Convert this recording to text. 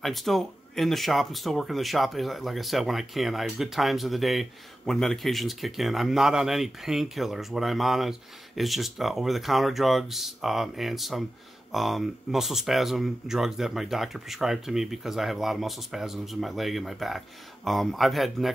I'm still in the shop. I'm still working in the shop, like I said, when I can. I have good times of the day when medications kick in. I'm not on any painkillers. What I'm on is just over-the-counter drugs and some muscle spasm drugs that my doctor prescribed to me because I have a lot of muscle spasms in my leg and my back. I've had neck